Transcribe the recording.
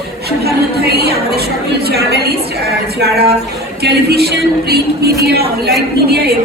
শুভানুধ্যায়ী আমাদের সকল জার্নালিস্ট, যারা television, print media, online media.